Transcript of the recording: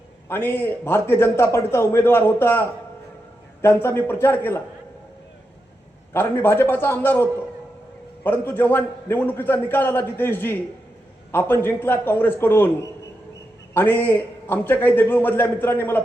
आणि भारतीय जनता पार्टीचा उमेदवार होता, त्यांचा मी प्रचार केला, कारण मी भाजपाचा आमदार होतो. परंतु जेव्हा निवडणुकीचा निकाल आला, जितेशजी, आपण जिंकलात काँग्रेसकडून, आणि आमच्या काही देगलूरमधल्या मित्रांनी मला